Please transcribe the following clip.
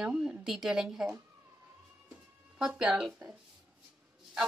Detailing है, बहुत प्यारा लगता है।